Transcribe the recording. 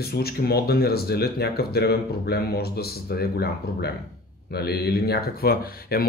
Случки могат да ни разделят, някакъв дребен проблем може да създаде голям проблем. Нали? Или някаква